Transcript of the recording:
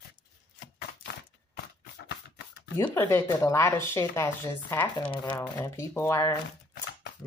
You predicted a lot of shit that's just happening, bro. And people are